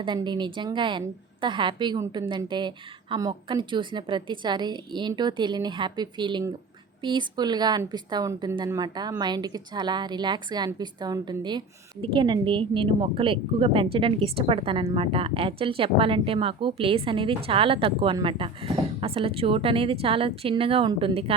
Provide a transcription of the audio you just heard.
కదండి, నిజంగా ఎంత హ్యాపీగా ఉంటుందంటే ఆ మొక్కను చూసిన ప్రతిసారి ఏంటో తెలియని హ్యాపీ ఫీలింగ్, పీస్ఫుల్గా అనిపిస్తూ ఉంటుందన్నమాట. మైండ్కి చాలా రిలాక్స్గా అనిపిస్తూ ఉంటుంది. అందుకేనండి నేను మొక్కలు ఎక్కువగా పెంచడానికి ఇష్టపడతానన్నమాట. యాక్చువల్ చెప్పాలంటే మాకు ప్లేస్ అనేది చాలా తక్కువ అనమాట. అసలు చోటు అనేది చాలా చిన్నగా ఉంటుంది.